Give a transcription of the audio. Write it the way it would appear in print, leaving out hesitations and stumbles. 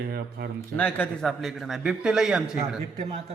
फार्मच्या? नाही, कधीच आपल्या इकडे नाही. बिबटे लई आमच्या इकडे. बिबटे मग आता.